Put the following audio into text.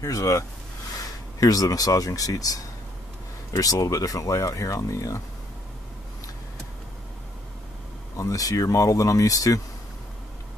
Here's the massaging seats. There's a little bit different layout here on this year model than I'm used to.